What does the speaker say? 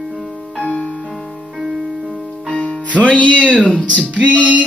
For you to be.